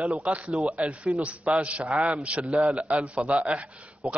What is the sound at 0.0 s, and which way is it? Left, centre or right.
A man's voice, right.